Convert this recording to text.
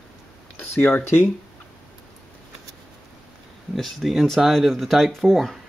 CRT. This is the inside of the Type 4.